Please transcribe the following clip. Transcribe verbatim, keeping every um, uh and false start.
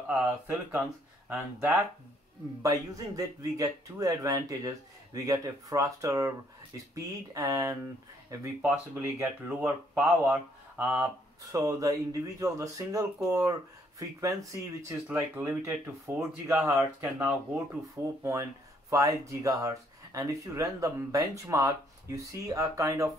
uh, silicons, and that by using that we get two advantages. We get a faster speed and we possibly get lower power. Uh, so the individual, the single core frequency, which is like limited to four gigahertz, can now go to four point five gigahertz. And if you run the benchmark, you see a kind of